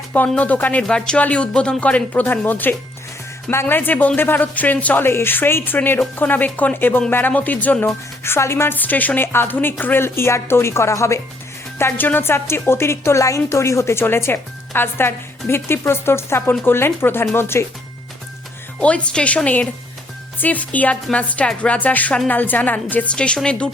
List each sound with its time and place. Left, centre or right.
0.3 s a woman's voice: left
8.2 s a woman's voice: left
11.8 s a woman's voice: left
18.8 s a woman's voice: centre
20.4 s a woman's voice: centre